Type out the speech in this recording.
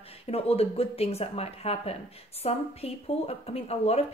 You know, all the good things that might happen. Some people, I mean, a lot of